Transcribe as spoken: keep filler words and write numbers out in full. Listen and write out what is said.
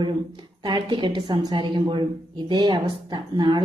താഴ്ത്തിക്കെട്ടി സംസാരിക്കുമ്പോഴും ഇതേ അവസ്ഥ. നാളെ.